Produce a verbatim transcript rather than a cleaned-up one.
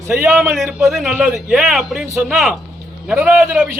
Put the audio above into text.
செய்யாமல் இருப்பது நல்லது. ஏன் அப்படின்னு சொன்னா, நடராஜர் அபிஷேகம்.